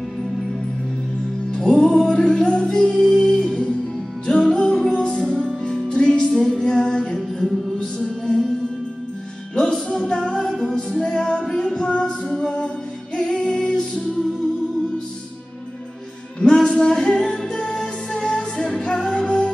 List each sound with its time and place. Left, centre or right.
1.6 s music: centre
4.9 s music: left
6.5 s female singing: centre
7.2 s music: centre
9.6 s music: centre
16.3 s music: centre